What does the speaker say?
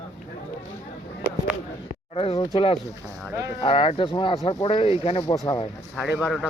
আড়াইটার সময় চলে আসো। হ্যাঁ, 2:30। আর 2:30টার সময় আসার পরে এইখানে বসা হয়। 12:30।